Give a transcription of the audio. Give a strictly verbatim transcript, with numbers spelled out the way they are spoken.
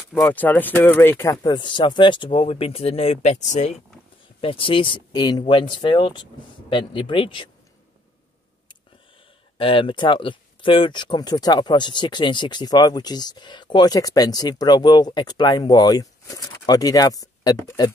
Right, so let's do a recap of... So first of all, we've been to the new Betsy, Betsy's in Wednesfield, Bentley Bridge. Um, the, total, the food's come to a total price of sixteen sixty-five, which is quite expensive, but I will explain why. I did have a, a